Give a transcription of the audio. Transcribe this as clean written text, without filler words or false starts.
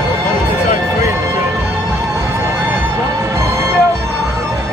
It's like 3 in the